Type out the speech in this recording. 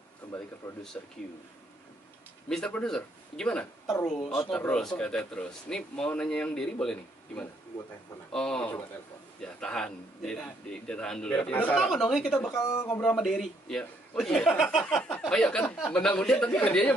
Kembali ke produser Q. Mr. Producer, gimana? Terus. Oh, terus, katanya terus. Ini mau nanya yang diri boleh nih? Gimana? Gue telepon. Oh. Coba telepon. Ya, tahan. Dia tahan dulu. Biar Udah ketahuan dong ya kita bakal ngobrol sama Derry. Ya. Oh iya. Oh iya kan menang undian tapi hadiahnya.